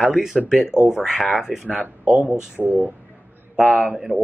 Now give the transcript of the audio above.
At least a bit over half, if not almost full, in